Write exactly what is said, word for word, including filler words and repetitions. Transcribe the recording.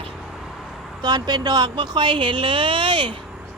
ตอนเป็นดอกไม่ค่อยเห็นเลย